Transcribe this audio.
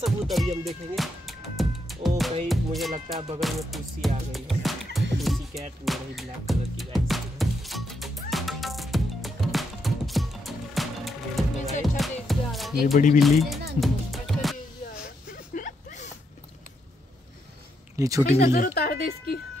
सबूत अभी हम देखेंगे। वो कहीं मुझे लगता है बगल में कुर्सी आ गई है, कुर्सी कैट वो रही ब्लैक कलर की गाइस। ये देखो गाइस। अच्छा टेस्ट भी आ रहा है। ये बड़ी बिल्ली, अच्छा टेस्ट भी आ रहा है। ये छोटी बिल्ली। नजर उतार दे इसकी।